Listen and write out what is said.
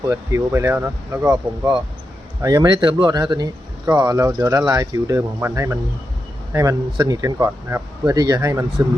เปิดผิวไปแล้วเนาะแล้วก็ผมก็ ยังไม่ได้เติมลวดนะครับตัวนี้ก็เราเดี๋ยวละลายผิวเดิมของมันให้มันสนิทกันก่อนนะครับ เพื่อที่จะให้มันซึม